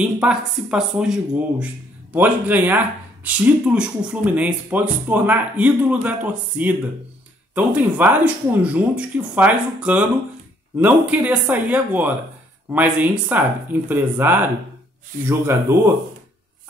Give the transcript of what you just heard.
Em participações de gols, pode ganhar títulos com o Fluminense, pode se tornar ídolo da torcida. Então tem vários conjuntos que faz o Cano não querer sair agora. Mas a gente sabe, empresário e jogador,